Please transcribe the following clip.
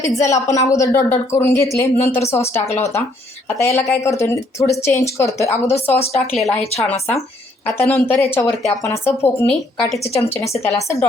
पिझ्झाला आपण अगोदर dot dot करून घेतले, नंतर सॉस टाकला होता. आता याला काय करतोय, थोडं चेंज करतोय. अगोदर सॉस टाकलेला आहे छान असा. आता नंतर याच्यावरती आपण असं फोकनी काठीच्या चमच्याने असं त्याला असं डॉट.